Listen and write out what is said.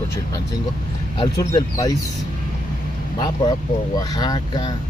Chilpancingo, al sur del país, va por Oaxaca.